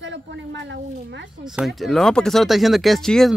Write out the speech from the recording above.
Lo ponen mal a uno más. No, porque solo está diciendo que es chisme.